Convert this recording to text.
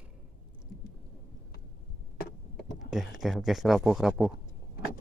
Oke, kerapu, kerapu.